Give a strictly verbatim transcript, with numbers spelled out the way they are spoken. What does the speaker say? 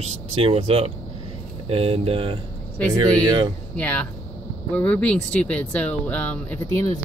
Just seeing what's up. And uh, so here we go. Yeah, we're, we're being stupid. So um, if at the end of this